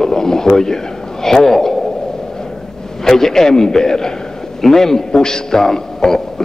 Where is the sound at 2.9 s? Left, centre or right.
Centre.